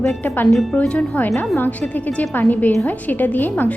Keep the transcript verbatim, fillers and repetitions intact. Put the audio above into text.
একটা পানির প্রয়োজন হয় না, মাংস থেকে যে পানি বের হয় সেটা দিয়েই মাংস।